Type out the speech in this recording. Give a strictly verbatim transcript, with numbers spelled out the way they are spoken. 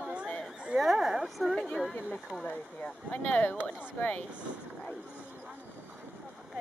Horses. Yeah, absolutely. Look at you with your lick all over you. I know, what a disgrace. Disgrace.